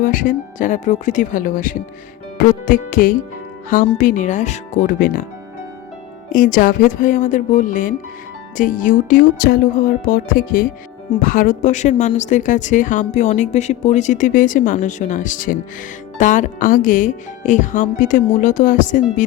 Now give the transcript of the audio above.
ভালোবাসেন, যারা প্রকৃতি ভালোবাসেন, প্রত্যেককেই হাম্পি নিরাশ করবে না। এই জাভেদ ভাই আমাদের বললেন যে ইউটিউব চালু হওয়ার পর থেকে ভারতবর্ষের মানুষদের কাছে হাম্পি অনেক বেশি পরিচিতি পেয়েছে, মানুষজন আসছেন। তার আগে এই হাম্পিতে মূলত আসছেন।